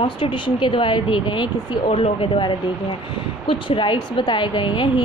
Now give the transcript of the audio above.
Constitution के द्वारा दिए गए हैं, किसी और लॉ के द्वारा दिए गए हैं। कुछ राइट्स बताए गए हैं।